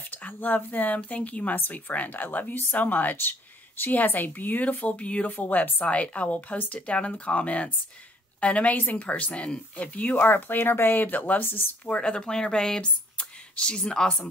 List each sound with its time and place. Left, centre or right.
0.1 s a woman's voice: left
11.4 s speech: left
11.8 s speech: left